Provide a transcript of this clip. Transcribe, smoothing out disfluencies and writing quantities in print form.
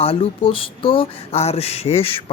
আলু পোস্ত আর শেষ।